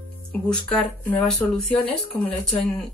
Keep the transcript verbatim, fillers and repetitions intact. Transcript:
Buscar nuevas soluciones, como lo he hecho en,